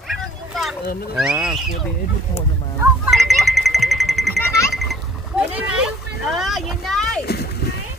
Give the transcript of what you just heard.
เออปกติไอ้พุทโธจะมา ได้ไหม เออยืนได้